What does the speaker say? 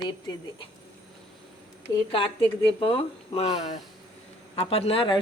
దీప్తిది. ఈ కార్తీక దీపం మా అపర్ణ.